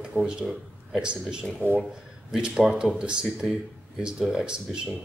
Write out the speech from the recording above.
Approach the exhibition hall, which part of the city is the exhibition.